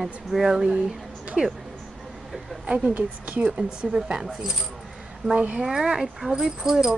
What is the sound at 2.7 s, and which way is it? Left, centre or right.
Speech, right.